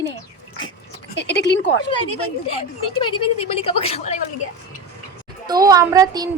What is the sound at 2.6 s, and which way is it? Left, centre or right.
A woman's voice, centre.